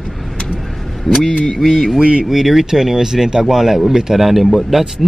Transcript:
We the returning resident are going like we're better than them, but that's